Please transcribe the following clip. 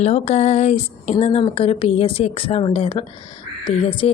Hello guys, ഇന്ന് നമുക്കൊരു PSC exam ഉണ്ടായിരുന്നു. PSC.